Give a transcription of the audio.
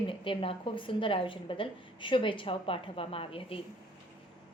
તેમના ખૂબ સુંદર આયોજન બદલ શુભેચ્છાઓ પાઠવવામાં આવી હતી.